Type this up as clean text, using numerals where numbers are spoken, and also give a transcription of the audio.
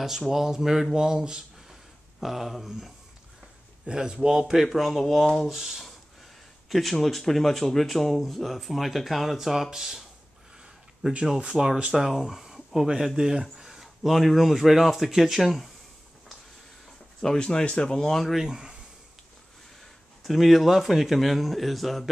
Glass walls, mirrored walls. It has wallpaper on the walls. Kitchen looks pretty much original, Formica countertops, original Florida style overhead there. Laundry room is right off the kitchen. It's always nice to have a laundry. To the immediate left when you come in is a